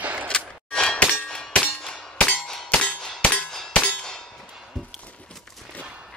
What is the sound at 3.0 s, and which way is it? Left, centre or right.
Clang, centre.